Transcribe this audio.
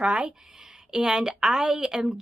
Try. And I am